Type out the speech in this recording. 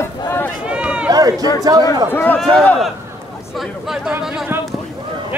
Eric, keep telling them. Keep telling them.